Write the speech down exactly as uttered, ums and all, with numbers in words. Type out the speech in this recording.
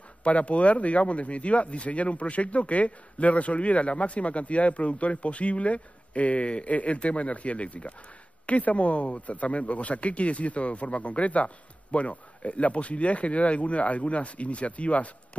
Para poder, digamos, en definitiva, diseñar un proyecto que le resolviera la máxima cantidad de productores posible eh, el tema de energía eléctrica. ¿Qué estamos también, o sea, qué quiere decir esto de forma concreta? Bueno, eh, la posibilidad de generar alguna, algunas iniciativas.